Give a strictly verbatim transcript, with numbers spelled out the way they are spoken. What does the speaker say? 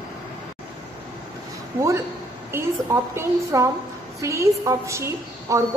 Wool is obtained from fleece of sheep or.